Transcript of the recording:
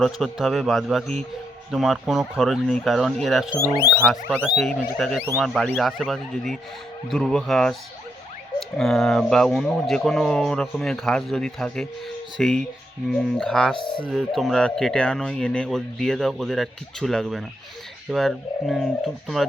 খরচ করতে হবে, বাদবাকি তোমার কোনো খরচ নেই, কারণ এরা শুধু ঘাস পাতা খেয়েই বেঁচে থাকে। তোমার বাড়ির আশেপাশে যদি দূর্বা ঘাস বা অন্য যে কোনো রকমের ঘাস যদি থাকে, সেই ঘাস তোমরা কেটে আনো, এনে ও দিয়ে দাও, ওদের আর কিচ্ছু লাগবে না। এবার তোমরা।